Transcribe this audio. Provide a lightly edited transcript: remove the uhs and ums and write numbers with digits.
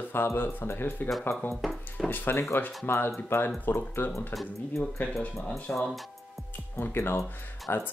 Farbe von der Hilfiger Packung. Ich verlinke euch mal die beiden Produkte unter diesem Video, könnt ihr euch mal anschauen. Und genau, als